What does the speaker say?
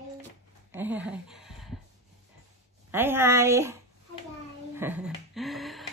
Hi, hi. Hi, hi.